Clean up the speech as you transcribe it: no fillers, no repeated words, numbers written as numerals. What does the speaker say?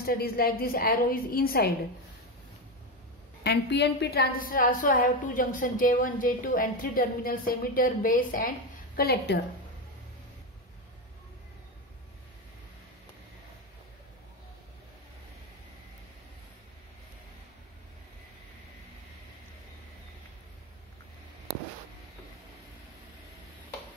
Is like this, arrow is inside. And PNP transistor also have two junctions, J1, J2 and three terminals, emitter, base and collector.